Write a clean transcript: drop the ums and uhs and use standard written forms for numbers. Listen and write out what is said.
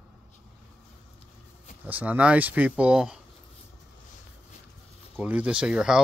That's not nice, people. Go leave this at your house.